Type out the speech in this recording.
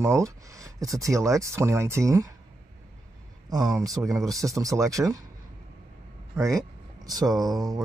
Mode. It's a TLX 2019. So we're gonna go to system selection, right? So we're